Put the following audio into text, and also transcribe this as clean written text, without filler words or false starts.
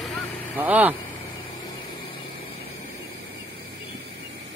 Oo.